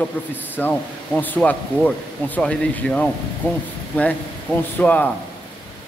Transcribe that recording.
Profissão, com sua cor, com sua religião, com sua.